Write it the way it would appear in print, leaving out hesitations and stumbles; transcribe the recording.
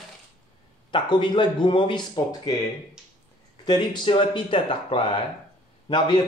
Takovýhle gumový spodky, který přilepíte takhle na